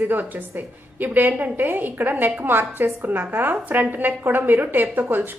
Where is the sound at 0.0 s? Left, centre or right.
Right.